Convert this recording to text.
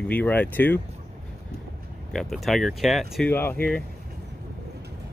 V-Ride 2. Got the Tigercat 2 out here.